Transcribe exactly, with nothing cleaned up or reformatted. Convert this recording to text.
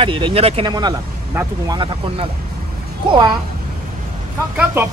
De ye dɛ, ɲɛ bɛ kɛnɛmana la. N'a tugun, an ka taa kɔnɔna la. Ko wa quand, quand on.